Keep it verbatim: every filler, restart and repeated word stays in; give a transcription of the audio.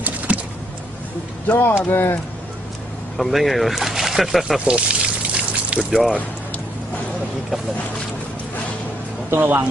สุดยอดเลย ทำได้ไงวะ สุดยอด เมื่อกี้เกือบลง ต้องระวัง